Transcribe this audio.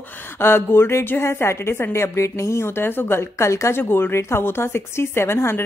Gold rate जो है Saturday Sunday update नहीं होता है। सो कल का जो गोल्ड रेट था वो था 6700।